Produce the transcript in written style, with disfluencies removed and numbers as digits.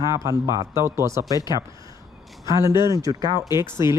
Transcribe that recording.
5,000 บาท เจ้าตัว Space Cab Highlander 1.9 X Series.